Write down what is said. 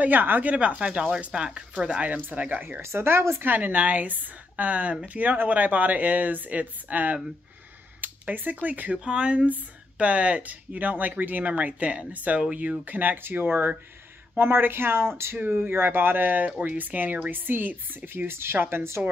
But yeah, I'll get about $5 back for the items that I got here. So that was kind of nice. If you don't know what Ibotta is, it's basically coupons, but you don't like redeem them right then. So you connect your Walmart account to your Ibotta, or you scan your receipts if you shop in store.